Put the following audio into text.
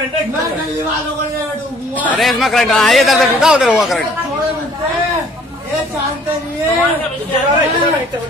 मैं गली वालों को लेकर डूबूंगा। अरे इसमें करंट आया, इधर से टूटा उधर हुआ करंट। छोड़ो मत, ये जानते नहीं है।